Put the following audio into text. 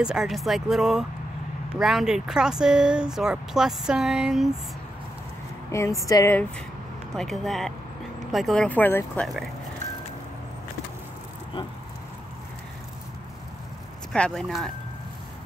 Are just like little rounded crosses or plus signs instead of like that, like a little four-leaf clover. Oh. It's probably not.